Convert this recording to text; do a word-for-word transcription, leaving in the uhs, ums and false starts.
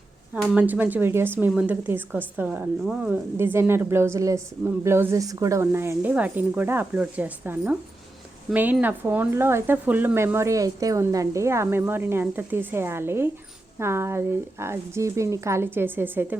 మంచి మంచి వీడియోస్ మీ ముందుకు తీసుకొస్తాను. డిజైనర్ బ్లౌజులెస్ బ్లౌజెస్ కూడా ఉన్నాయండి, వాటిని కూడా అప్లోడ్ చేస్తాను. మెయిన్ నా ఫోన్లో అయితే ఫుల్ మెమొరీ అయితే ఉందండి. ఆ మెమొరీని అంతా తీసేయాలి, అది ఆ జీబీని ఖాళీ చేసేసి అయితే.